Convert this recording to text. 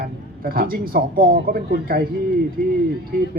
แต่จริงๆสกก็เป็นกลไกที่